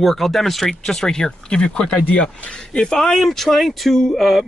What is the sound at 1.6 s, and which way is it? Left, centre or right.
Speech, left.